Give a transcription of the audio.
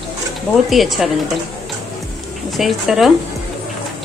बहुत ही अच्छा बनता है। उसे इस तरह।